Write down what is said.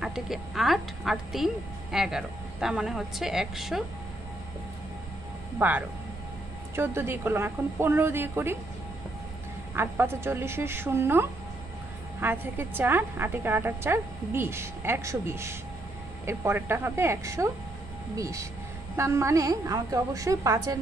8 একে 8, 8 3 11, তার মানে হচ্ছে 112। 14 দিয়ে করলাম, এখন 15 দিয়ে করি। 8 5 40-এর 0, হাত থেকে 4, 8 একে 8 8 4 20, 120। এর পরেরটা হবে 120। তার মানে আমাকে অবশ্যই 5-এর